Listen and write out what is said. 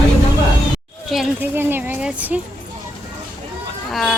Train থেকে নেমে গেছি। আর